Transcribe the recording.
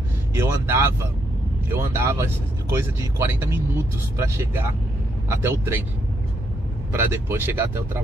E eu andava coisa de 40 minutos para chegar até o trem, para depois chegar até o trabalho.